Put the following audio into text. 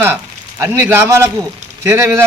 అన్ని గ్రామాలకు చేరే విధంగా.